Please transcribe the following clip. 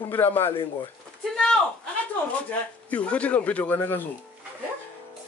Kumbira mari ngoi. Tinawo, akatorwa kudhara. Iwe ukatenga mubhedha wakanaka so.